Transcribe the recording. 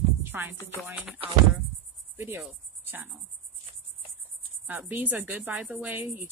trying to join our video channel. Bees are good, by the way. You